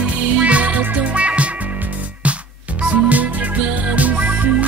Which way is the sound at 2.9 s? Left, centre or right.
Right.